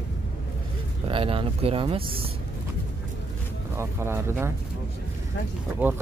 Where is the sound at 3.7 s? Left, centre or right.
Centre.